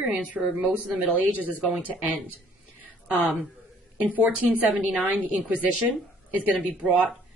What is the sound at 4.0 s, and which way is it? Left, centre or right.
Speech, right.